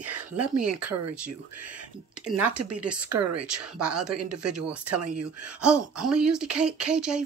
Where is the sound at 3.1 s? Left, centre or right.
Right.